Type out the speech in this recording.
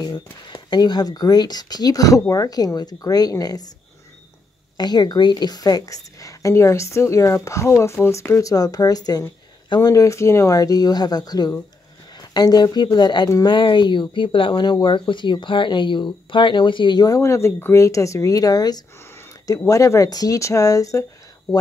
You. And you have great people working with greatness. I hear great effects. And you're a powerful spiritual person. I wonder if you know, or do you have a clue? And there are people that admire you, people that want to work with you, partner with you. You are one of the greatest readers, whatever teachers,